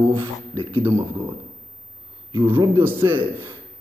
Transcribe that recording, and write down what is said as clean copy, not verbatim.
The kingdom of God. You rob yourself.